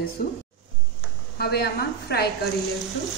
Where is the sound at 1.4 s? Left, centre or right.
Left.